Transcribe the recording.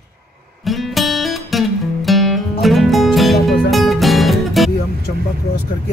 अब हम लोग चंबा बाजार में घुस गए हैं। अभी हम चंबा क्रॉस करके।